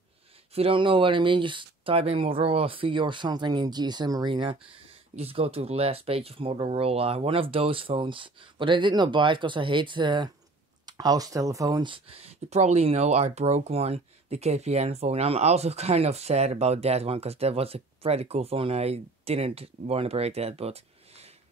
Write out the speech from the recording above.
If you don't know what I mean, just type in Motorola V or something in GSMArena. Just go to the last page of Motorola, one of those phones. But I did not buy it because I hate house telephones. You probably know I broke one, the KPN phone. I'm also kind of sad about that one because that was a pretty cool phone. I didn't want to break that, but.